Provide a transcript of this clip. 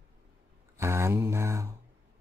And now.